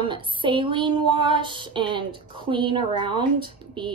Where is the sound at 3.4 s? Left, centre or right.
Centre.